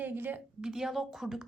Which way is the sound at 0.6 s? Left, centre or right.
Centre.